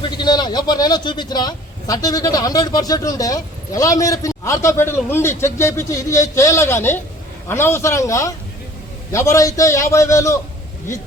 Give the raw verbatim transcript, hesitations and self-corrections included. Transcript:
ఎవరినైనా చూపించినా certificate hundred percent ఉంటే ఎలా మీరు ఆర్థోపెడిక్లు ఉండి చెక్ చేయించి ఇది చేయాలి. కానీ అనవసరంగా ఎవరైతే యాభై వేలు.